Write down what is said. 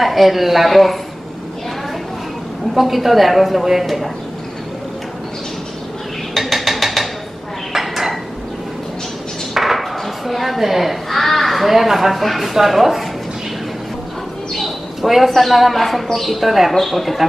El arroz. Un poquito de arroz le voy a agregar. Es hora de... Voy a lavar poquito arroz. Voy a usar nada más un poquito de arroz porque también